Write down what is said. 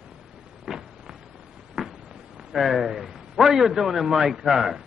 Hey, what are you doing in my car?